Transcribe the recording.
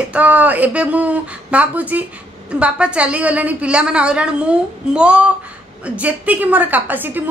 ତ ଏବେ ମୁଁ ଭାବୁଛି ବାପା ଚାଲିଗଲେଣି, ପିଲାମାନେ ହଇରାଣ। ମୁଁ ମୋ ଯେତିକି ମୋର କାପାସିଟି ମୁଁ।